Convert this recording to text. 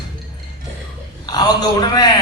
அவங்க உடனே.